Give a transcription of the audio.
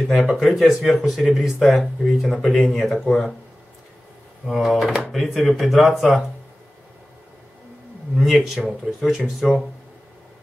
Покрытие сверху серебристое, видите, напыление такое. В принципе, придраться не к чему. То есть очень все.